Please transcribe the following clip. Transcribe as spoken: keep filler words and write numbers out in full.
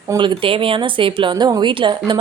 உங்களுக்கு தேவையான ஷேப்பில் வந்து உங்கள் வீட்டில் இந்த.